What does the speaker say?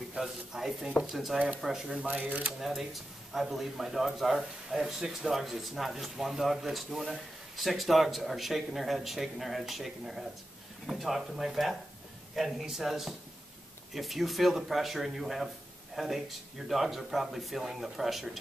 Because I think since I have pressure in my ears and headaches, I believe my dogs are. I have 6 dogs. It's not just one dog that's doing it. 6 dogs are shaking their heads, shaking their heads, shaking their heads. I talked to my vet, and he says, if you feel the pressure and you have headaches, your dogs are probably feeling the pressure too.